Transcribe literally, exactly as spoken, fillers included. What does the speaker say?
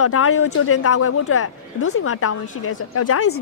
တော့ဒါတွေကိုကြိုတင်ကာကွယ်ဖို့အတွက်ဘယ်သူဆီမှာတာဝန်ရှိလဲဆိုတော့ယောက်ျားတွေဆီ။